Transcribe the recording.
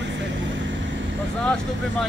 Pa zašto bre?